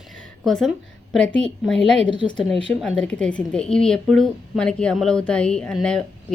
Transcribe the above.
కోసం ప్రతి మహిళ ఎదురు చూస్తున్న విషయం అందరికీ తెలిసిందే. ఇవి ఎప్పుడు మనకి అమలవుతాయి అన్న.